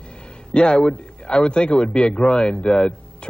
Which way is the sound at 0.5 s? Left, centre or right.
Centre.